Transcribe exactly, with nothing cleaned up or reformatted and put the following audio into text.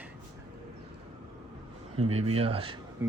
Mi piace.